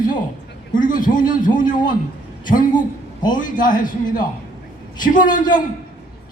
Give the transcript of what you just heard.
그리고 소년 소녀원 전국 거의 다 했습니다. 10원 한 장.